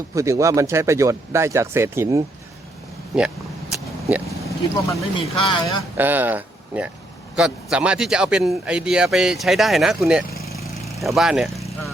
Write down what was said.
พูดถึงว่ามันใช้ประโยชน์ได้จากเศษหิน เนี่ย คิดว่ามันไม่มีค่านะ เนี่ยก็สามารถที่จะเอาเป็นไอเดียไปใช้ได้นะคุณเนี่ย แถวบ้านเนี่ย